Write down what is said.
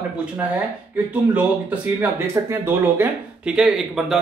पूछना है कि तुम लोग, तस्वीर में आप देख सकते हैं दो लोग हैं, ठीक है, एक बंदा।